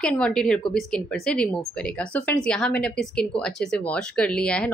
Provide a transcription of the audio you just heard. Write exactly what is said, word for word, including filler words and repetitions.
Unwanted hair को भी skin पर से रिमूव करेगा। सो फ्रेंड्स, यहाँ मैंने अपनी स्किन को अच्छे से वॉश कर लिया है।